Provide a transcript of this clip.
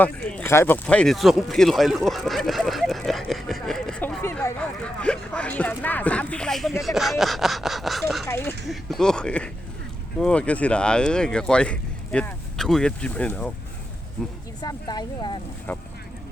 ขายบักไฟนี่ส่งฟรี 100 โล ส่งฟรี 100 โล พอดีแล้วหน้า 30 ไร่บ่เหลือจักไร่ ส่งไกล โอ้ย โอ้ย จังซี่ล่ะเอ้ย ก็ค่อยเฮ็ดชูเฮ็ดกินไปเนาะ กินซ้ำตายคือว่า ครับ